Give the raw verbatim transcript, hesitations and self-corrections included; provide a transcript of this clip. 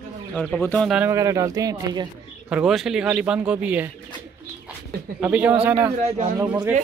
और कबूतरों में दाने वगैरह डालते हैं, ठीक है। खरगोश के लिए खाली बंद गोभी है। अभी जो है ना हम लोग मुर्गे।